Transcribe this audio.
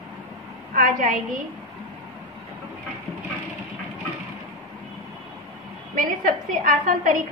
आ जाएगी। मैंने सबसे आसान तरीका।